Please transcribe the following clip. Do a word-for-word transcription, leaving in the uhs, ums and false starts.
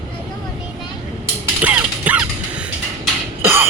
Ano, Ninay?